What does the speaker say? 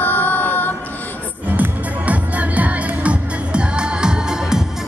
Прославляємо Христа.